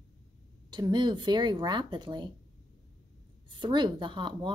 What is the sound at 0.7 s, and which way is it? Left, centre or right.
Speech, centre.